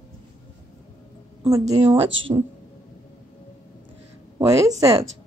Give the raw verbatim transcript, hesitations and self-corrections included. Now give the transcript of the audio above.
What are you watching? What is that?